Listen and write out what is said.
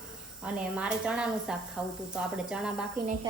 અને મારે ચણાનું શાક ખાવું હતું, તો આપણે ચણા બાફી નાખ્યા.